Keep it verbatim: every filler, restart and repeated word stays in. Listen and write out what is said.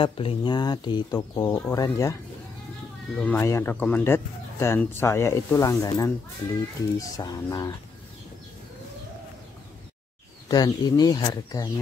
Belinya di toko Oren ya, lumayan recommended, dan saya itu langganan beli di sana. Dan ini harganya.